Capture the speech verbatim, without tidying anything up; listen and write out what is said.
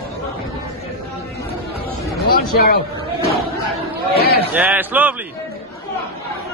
Come on, Cheryl. Yes. Yes, lovely.